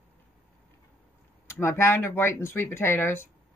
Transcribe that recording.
My pound of white and sweet potatoes.